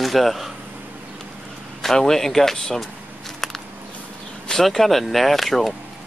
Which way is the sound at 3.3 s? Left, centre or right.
Centre.